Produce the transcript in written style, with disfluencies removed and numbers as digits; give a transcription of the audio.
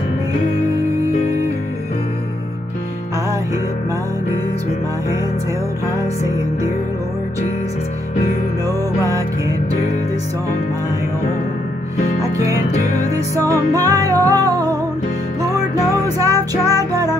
Me. I hit my knees with my hands held high, saying, Dear Lord Jesus, you know I can't do this on my own. I can't do this on my own. Lord knows I've tried, but I'm